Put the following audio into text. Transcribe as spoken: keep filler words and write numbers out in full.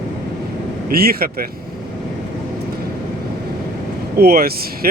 Їхати. Ось.